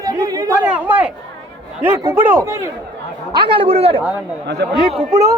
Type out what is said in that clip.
ఈ కుప్పనే అమ్మాయి, ఈ కుప్పుడు ఆగాలి గురుగారు. ఈ కుప్పుడు.